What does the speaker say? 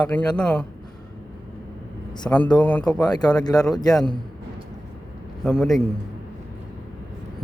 Aking ano, sa kandungan ko pa, ikaw naglaro dyan. Kamuning.